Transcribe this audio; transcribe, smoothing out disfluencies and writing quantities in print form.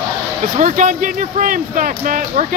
Let's work on getting your frames back, Matt. Work